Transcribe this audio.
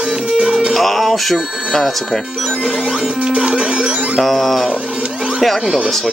Oh, shoot. That's okay. Yeah, I can go this way.